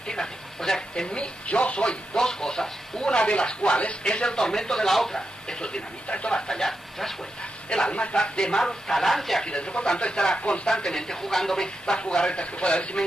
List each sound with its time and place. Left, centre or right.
0.1 s speech: centre
1.1 s speech: left
1.9 s speech: centre
6.6 s speech: centre
7.7 s speech: left; by 9.4 s centre
9.4 s speech: left
10.9 s speech: centre